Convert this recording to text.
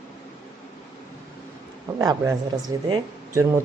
હવે આપણે સરસ રીતે ચૂરમું.